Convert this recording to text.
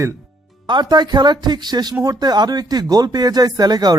আর তাই খেলার ঠিক শেষ মুহূর্তে আরও একটি গোল পেয়ে যায় সেলেকাওরা।